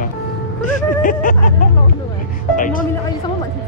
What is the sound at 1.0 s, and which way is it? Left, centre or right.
Speech, left.